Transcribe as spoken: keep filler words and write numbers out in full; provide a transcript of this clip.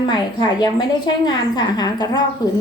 ใหม่ค่ะ ยังไม่ได้ใช้งานค่ะ หางกระรอกผืน